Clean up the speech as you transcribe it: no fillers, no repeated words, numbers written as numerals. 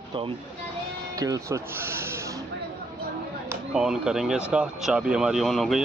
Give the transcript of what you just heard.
तो हम kill switch on करेंगे इसका, चाबी हमारी ऑन हो गई।